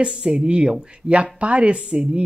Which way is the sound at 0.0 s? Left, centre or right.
Centre.